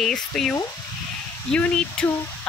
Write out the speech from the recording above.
For you, you need to